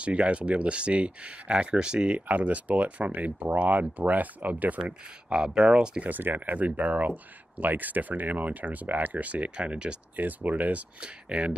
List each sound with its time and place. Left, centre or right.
0.0 s speech: right
2.1 s speech: right
6.0 s speech: right
10.1 s speech: right